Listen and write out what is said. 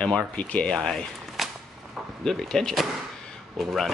MRPKI, good retention, will run